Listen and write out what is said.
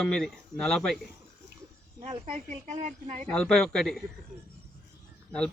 9, 40, 40 చిలకలు పెడుతున్నాయి. 41.